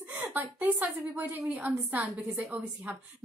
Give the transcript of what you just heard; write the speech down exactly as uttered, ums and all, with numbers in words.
Like, those types of people I don't really understand, because they obviously have